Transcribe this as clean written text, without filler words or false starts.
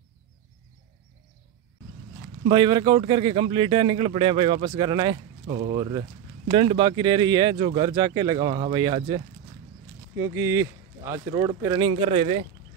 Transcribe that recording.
भाई वर्कआउट करके कंप्लीट है, निकल पड़े हैं भाई वापस करना है। और डंड बाकी रह रही है जो घर जाके लगा वहाँ भाई आज, क्योंकि आज रोड पे रनिंग कर रहे थे।